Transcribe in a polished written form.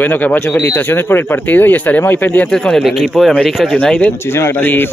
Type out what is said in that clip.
Bueno, Camacho, felicitaciones por el partido y estaremos ahí pendientes con el equipo de América United. Muchísimas gracias.